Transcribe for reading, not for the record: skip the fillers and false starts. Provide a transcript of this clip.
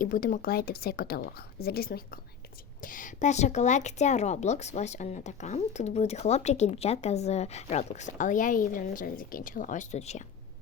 І будемо клеїти в цей каталог з різних колекцій. Перша колекція Roblox, ось вона така. Тут будуть хлопчики і дівчатка з Roblox, але я її вже, на жаль, закінчила. Ось тут ще.